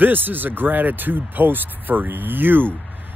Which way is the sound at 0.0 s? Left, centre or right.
Right.